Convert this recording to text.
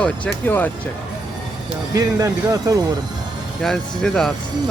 O atacak ya o atacak. Ya birinden biri atar umarım. Yani size de atsın da.